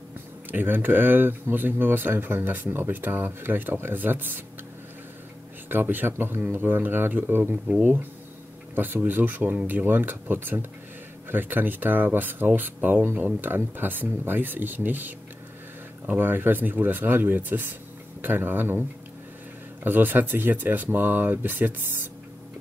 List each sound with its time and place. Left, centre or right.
0.5 s speech: right
5.7 s speech: right